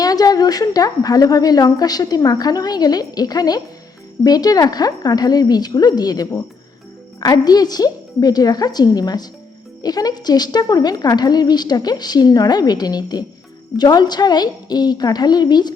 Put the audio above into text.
পেঁয়াজ আর রসুনটা ভালোভাবে লঙ্কার সাথে মাখানো হয়ে গেলে এখানে বেটে রাখা কাঁঠালের বীজগুলো দিয়ে দেব। আর দিয়েছি বেটে রাখা চিংড়ি মাছ। এখানে চেষ্টা করবেন কাঁঠালের বীজটাকে শিল নোড়ায় বেটে নিতে। জল ছাড়াই এই কাঁঠালের বীজ।